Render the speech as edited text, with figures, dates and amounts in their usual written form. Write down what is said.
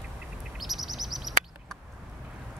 (no speech)